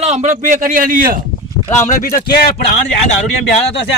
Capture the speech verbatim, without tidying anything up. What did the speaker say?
હમણાં બે કરી આલી હે. એટલે હમણાં બી તો કે પણ આ આ દારૂડિયા બિહાર તો હશે.